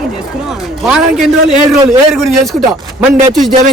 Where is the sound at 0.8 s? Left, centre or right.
Centre.